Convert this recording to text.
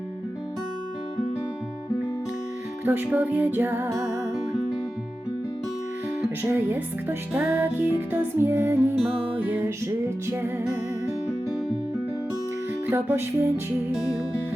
Ktoś powiedział, że jest ktoś taki, kto zmieni moje życie, kto poświęcił.